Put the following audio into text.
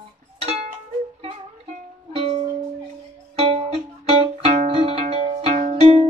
(no speech)